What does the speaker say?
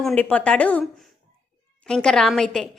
ఉండిపోతాడు ఇంకా రామ్ అయితే.